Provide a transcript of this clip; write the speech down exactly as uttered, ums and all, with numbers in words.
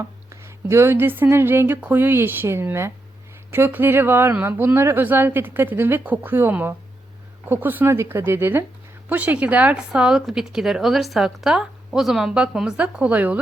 Gövdesinin rengi koyu yeşil mi? Kökleri var mı? Bunlara özellikle dikkat edin ve kokuyor mu? Kokusuna dikkat edelim. Bu şekilde eğer ki sağlıklı bitkiler alırsak da o zaman bakmamız da kolay olur.